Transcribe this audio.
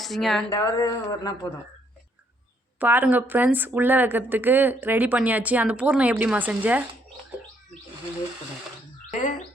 2 hour ஊறினா போதும். பாருங்கள் friends, உள்ளே வைக்கிறதுக்கு ரெடி பண்ணியாச்சு. அந்த பூர்ணம் எப்படிம்மா செஞ்ச?